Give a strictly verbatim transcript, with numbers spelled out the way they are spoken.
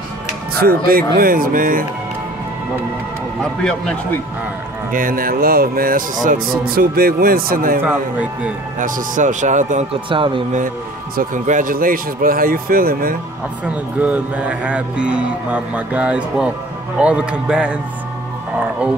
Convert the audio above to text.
Two big wins, man. I'll be up next week. All right, all right. Getting that love, man. That's what's up. Two, two big wins tonight, man. Tommy right there. That's what's up. Shout out to Uncle Tommy, man. So congratulations, brother. How you feeling, man? I'm feeling good, man. Happy. My my guys, well, all the combatants are over.